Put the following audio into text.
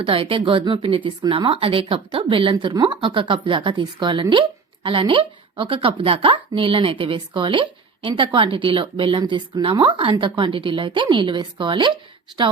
అయితే గోధుమ పిండి తీసుకున్నామో అదే కప్పుతో బెల్లం తురుము ఒక కప్పు దాకా తీసుకోవాలండి. అలానే ఒక కప్పు దాకా నీళ్ళనైతే వేసుకోవాలి. ఎంత క్వాంటిటీలో బెల్లం తీసుకున్నామో అంత క్వాంటిటీలో అయితే నీళ్లు వేసుకోవాలి. స్టవ్